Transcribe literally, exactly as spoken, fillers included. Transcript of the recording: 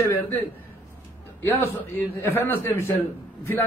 Verdi. Ya Efendimiz demişler filan.